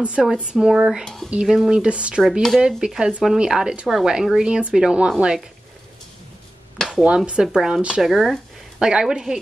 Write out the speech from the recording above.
So it's more evenly distributed, because when we add it to our wet ingredients, we don't want like clumps of brown sugar. Like I would hate